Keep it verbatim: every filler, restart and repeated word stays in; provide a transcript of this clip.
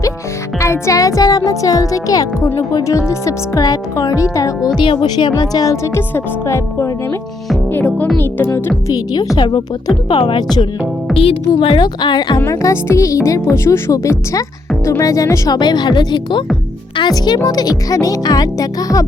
আর যারা যারা আমার চ্যানেলটাকে এখনও পর্যন্ত সাবস্ক্রাইব করেনি, তারা অতি অবশ্যই আমার চ্যানেলটাকে সাবস্ক্রাইব করে নেবে এরকম নিত্য নতুন ভিডিও সর্বপ্রথম পাওয়ার জন্য। ঈদ মুবারক, আর আমার কাছ থেকে ঈদের প্রচুর শুভেচ্ছা। তোমরা যেন সবাই ভালো থেকো। আজকের মতো এখানে আর দেখা হবে।